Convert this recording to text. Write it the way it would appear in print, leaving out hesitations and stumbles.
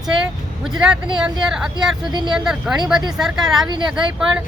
છે. ગુજરાતની અંદર અત્યાર સુધીની અંદર ઘણી બધી સરકાર આવીને ગઈ, પણ